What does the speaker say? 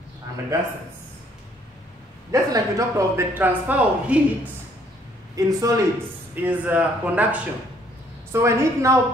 And gases. Just like we talked of the transfer of heat in solids is conduction. So when heat now